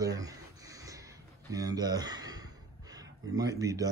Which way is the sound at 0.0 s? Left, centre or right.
Centre.